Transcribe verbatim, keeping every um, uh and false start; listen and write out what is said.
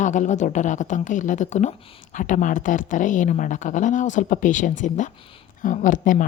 ಆಗಲ್ವ, ದೊಡ್ಡವರಾಗೋ ತನಕ ಎಲ್ಲದಕ್ಕೂ ಹಠ ಮಾಡ್ತಾ ಇರ್ತಾರೆ, ಏನು ಮಾಡೋಕ್ಕಾಗಲ್ಲ. ನಾವು ಸ್ವಲ್ಪ ಪೇಷನ್ಸಿಂದ ವರ್ತನೆ.